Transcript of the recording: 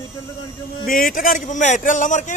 Metre കാണിക്കുമ്പോ metre എല്ലാം work.